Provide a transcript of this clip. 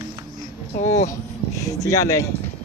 โอ้ สุดยอดเลย